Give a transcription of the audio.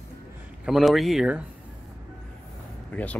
Coming over here, we got some